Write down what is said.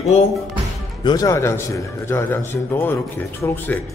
그리고 여자 화장실도 이렇게 초록색.